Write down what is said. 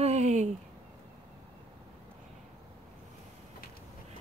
Hey.